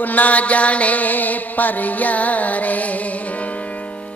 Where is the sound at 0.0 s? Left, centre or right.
Left.